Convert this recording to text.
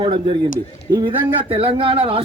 జరిగింది. ఈ విధంగా తెలంగాణ రాష్ట్ర.